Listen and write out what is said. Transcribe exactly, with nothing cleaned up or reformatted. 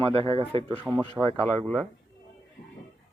দেখা গেছে একটু সমস্যা হয় কালারগুলো।